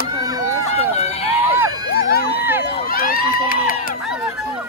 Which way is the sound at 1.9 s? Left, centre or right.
Left.